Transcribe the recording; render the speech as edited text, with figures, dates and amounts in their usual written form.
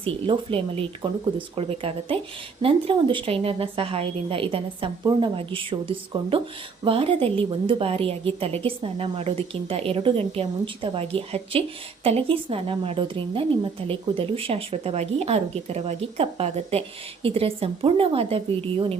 Low ಫ್ಲೇಮಲ್ಲಿ ಇಟ್ಕೊಂಡು ಕುದಿಸ್ಕೊಳ್ಬೇಕಾಗತ್ತೆ. ನಂತರ ಒಂದು ಸ್ಟ್ರೈನರ್ನ ಸಹಾಯದಿಂದ ಇದನ್ನು ಸಂಪೂರ್ಣವಾಗಿ ಶೋಧಿಸ್ಕೊಂಡು ವಾರದಲ್ಲಿ ಒಂದು ಬಾರಿಯಾಗಿ ತಲೆಗೆ ಸ್ನಾನ ಮಾಡೋದಕ್ಕಿಂತ 2 ಗಂಟೆಯ ಮುಂಚಿತವಾಗಿ ಹಚ್ಚಿ ತಲೆಗೆ ಸ್ನಾನ ಮಾಡೋದ್ರಿಂದ ನಿಮ್ಮ ತಲೆ ಕೂದಲು ಶಾಶ್ವತವಾಗಿ ಆರೋಗ್ಯಕರವಾಗಿ ಕಪ್ಪಾಗುತ್ತೆ. ಇದರ ಸಂಪೂರ್ಣವಾದ ವಿಡಿಯೋ.